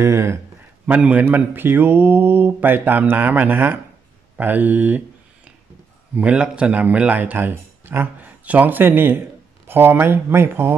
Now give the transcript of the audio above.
มันเหมือนมันผิวไปตามน้ำนะฮะ ไป เหมือนลักษณะเหมือนลายไทยอ่ะสองเส้นนี่พอไหมไม่พอ